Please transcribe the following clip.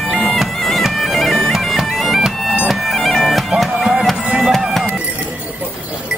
Hvala.